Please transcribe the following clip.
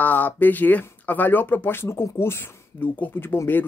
A PG avaliou a proposta do concurso do Corpo de Bombeiros.